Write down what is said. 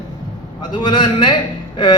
അതുപോലെ തന്നെ.